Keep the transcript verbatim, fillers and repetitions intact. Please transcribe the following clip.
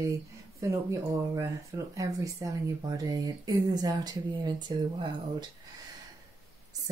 Fill up your aura, fill up every cell in your body and ooze out of you into the world. So.